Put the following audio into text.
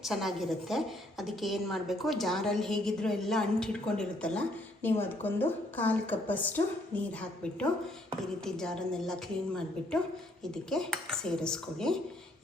ಚೆನ್ನಾಗಿರುತ್ತೆ. ಅದಕ್ಕೆ ಏನು ಮಾಡಬೇಕು, ಜಾರಲ್ಲಿ ಹೇಗಿದ್ರೂ ಎಲ್ಲ ಅಂಟಿಟ್ಕೊಂಡಿರುತ್ತಲ್ಲ, ನೀವು ಅದಕ್ಕೊಂದು 1/4 ಕಪ್ಪಷ್ಟು ನೀರು ಹಾಕಿಬಿಟ್ಟು ಈ ರೀತಿ ಜಾರನ್ನೆಲ್ಲ ಕ್ಲೀನ್ ಮಾಡಿಬಿಟ್ಟು ಇದಕ್ಕೆ ಸೇರಿಸ್ಕೊಳ್ಳಿ.